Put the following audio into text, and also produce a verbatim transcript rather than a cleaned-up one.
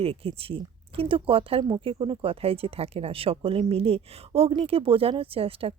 রেখেছি। কিন্তু কথার মুখে কোনো কথাই যে থাকে না। সকলে মিলে অগ্নিকে বোঝানোর চেষ্টা।